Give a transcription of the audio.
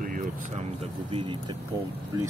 И отсам да го видите по-отблизо.